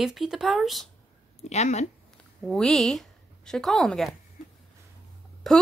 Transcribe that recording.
Pete the powers? Yeah, man. We should call him again.